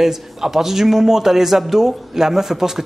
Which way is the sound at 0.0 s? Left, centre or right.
Centre.